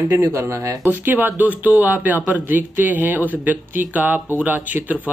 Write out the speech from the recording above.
Continue करना है। उसके बाद दोस्तों आप यहाँ पर देखते हैं उस व्यक्ति का पूरा क्षेत्रफल।